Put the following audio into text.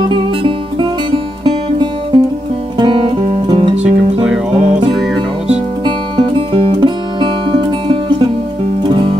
So you can play all through your notes.